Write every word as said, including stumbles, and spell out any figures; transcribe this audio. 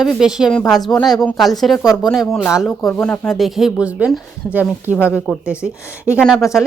বেশি আমি ভাজবো না এবং কালচেরে করবো না এবং লালও করবো না, আপনারা দেখেই বুঝবেন যে আমি কিভাবে করতেছি। এখানে আপনার চাইলে।